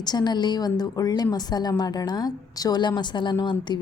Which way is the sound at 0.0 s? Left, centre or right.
Left.